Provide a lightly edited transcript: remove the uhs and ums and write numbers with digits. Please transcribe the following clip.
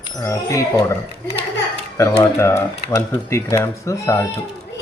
తిల్ powder, తర్వాత 150 grams salt.